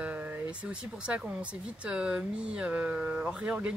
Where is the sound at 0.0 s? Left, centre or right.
Centre.